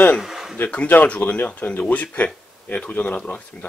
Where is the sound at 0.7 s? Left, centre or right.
Left.